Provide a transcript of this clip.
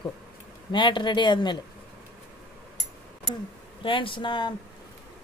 Mat ready ಆದಮೇಲೆ friends, ನಾ.